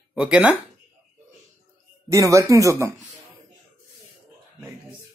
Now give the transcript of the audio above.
ఓకేనా? దీని వర్కింగ్ చూద్దాం.